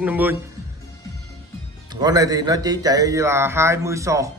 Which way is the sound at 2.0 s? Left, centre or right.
Centre.